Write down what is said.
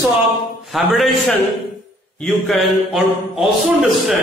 Of hybridization, you can also understand.